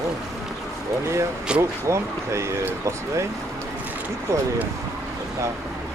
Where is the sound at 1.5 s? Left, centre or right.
Centre.